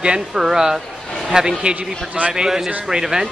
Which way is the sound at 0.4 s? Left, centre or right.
Centre.